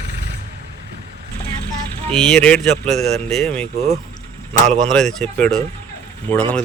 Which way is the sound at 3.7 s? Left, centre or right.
Right.